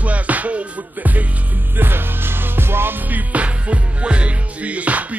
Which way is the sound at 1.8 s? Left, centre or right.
Right.